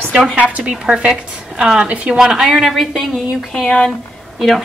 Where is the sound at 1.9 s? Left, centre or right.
Right.